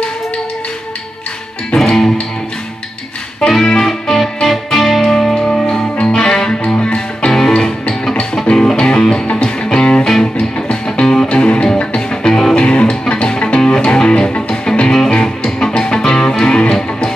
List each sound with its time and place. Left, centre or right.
1.8 s music: centre
3.3 s music: centre
5.0 s music: centre
7.3 s music: centre